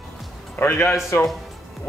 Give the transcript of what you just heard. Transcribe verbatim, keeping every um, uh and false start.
All right, guys, so